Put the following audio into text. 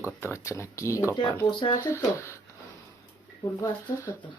করতে পারছে না, কি কপাল। বসে আছে তো, খুলবো আস্তে আস্তে তো।